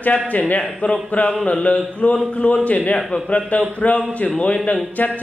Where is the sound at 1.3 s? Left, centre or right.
Centre.